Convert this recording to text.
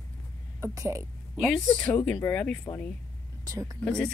Okay. Use the token bird. That'd be funny. Token Cause it's